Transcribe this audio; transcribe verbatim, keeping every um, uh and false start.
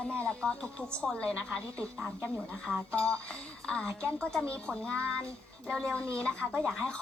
แม่ๆแล้วก็ทุกๆ คนเลยนะคะ ที่ติดตามแก้มอยู่นะคะ ก็อ่าแก้มก็จะมีผลงานเร็วๆนี้นะคะ ก็อยากให้